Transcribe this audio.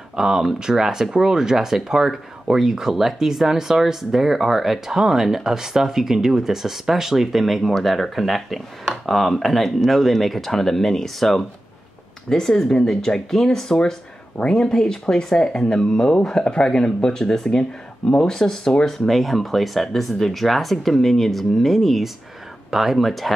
Jurassic World or Jurassic Park, or you collect these dinosaurs, there are a ton of stuff you can do with this, especially if they make more that are connecting. And I know they make a ton of the minis. So this has been the Giganotosaurus Rampage playset and the I'm probably going to butcher this again, Mosasaurus Mayhem playset. This is the Jurassic Dominions minis by Mattel.